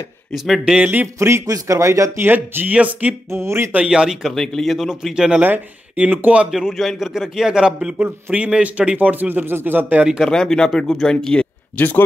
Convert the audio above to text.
इसमें daily free quiz करवाई जाती है जीएस की पूरी तैयारी करने के लिए। ये दोनों फ्री चैनल है, इनको आप जरूर ज्वाइन करके रखिए अगर आप बिल्कुल फ्री में study for civil services के साथ तैयारी कर रहे हैं बिना paid group join किए। जिसको।